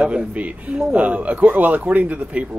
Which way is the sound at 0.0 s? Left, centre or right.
Right.